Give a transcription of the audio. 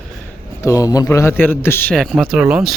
তো মনপুরা হাতিয়ার উদ্দেশ্যে একমাত্র লঞ্চ।